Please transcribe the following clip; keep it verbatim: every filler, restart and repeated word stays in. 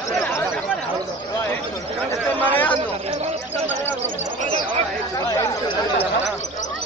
Estoy mareando.